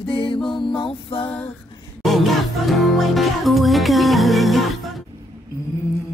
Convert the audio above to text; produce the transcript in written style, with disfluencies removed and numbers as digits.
Des moments forts. Wake up.